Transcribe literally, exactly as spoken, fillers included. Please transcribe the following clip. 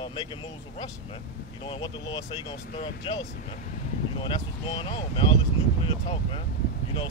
Making moves with Russia, man. You know, and what the Lord say, he gonna stir up jealousy, man. You know, and that's what's going on, man. All this nuclear talk, man. You know,